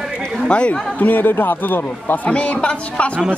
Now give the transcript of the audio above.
ভাই তুমি এটা একটু হাতে ধরো, 5 মিনিট। আমি 5।